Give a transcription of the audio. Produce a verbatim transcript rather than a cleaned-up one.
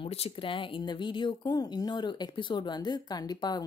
முடிச்சுக்கிறேன். இந்த வீடியோக்கும் இன்னொரு எபிசோட் வந்து கண்டிப்பாக.